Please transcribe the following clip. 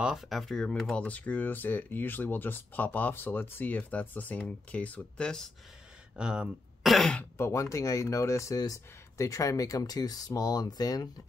Off after you remove all the screws, it usually will just pop off. So let's see if that's the same case with this. But one thing I notice is they try and make them too small and thin.